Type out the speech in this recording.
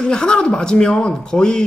중에 하나라도 맞으면 거의.